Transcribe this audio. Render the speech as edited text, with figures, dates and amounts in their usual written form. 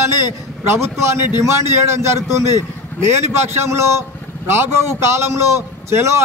అని ప్రభుత్వాన్ని డిమాండ్ చేయడం జరుగుతుంది. లేని పక్షంలో రాబో కాలంలో చలో.